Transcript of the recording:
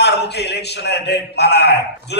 মুখে ইলেকশনের ডেট মানায়।